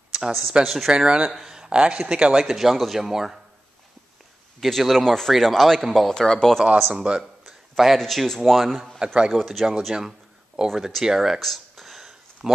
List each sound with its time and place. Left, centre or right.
0.3 s speech: centre
0.9 s speech: centre
1.3 s a sound: centre
1.7 s speech: right
4.6 s speech: centre
7.0 s a sound: centre
8.0 s speech: centre
9.0 s speech: centre
9.3 s speech: centre
9.9 s a sound: centre
11.1 s speech: centre
11.3 s a sound: centre
12.4 s speech: right